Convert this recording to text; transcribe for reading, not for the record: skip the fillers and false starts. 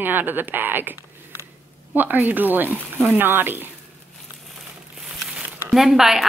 Out of the bag. What are you doing? You're naughty. And then by